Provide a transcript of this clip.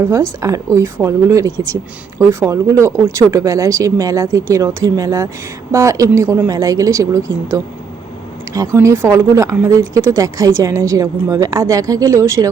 ভাস আর ওই ফলগুলো রেখেছি। ওই ফলগুলো ওর ছোটোবেলায় সেই মেলা থেকে, রথের মেলা বা এমনি কোনো মেলায় গেলে সেগুলো কিনতো। এখন এই ফলগুলো আমাদের দিকে তো দেখাই যায় না সেরকমভাবে, আর দেখা গেলেও।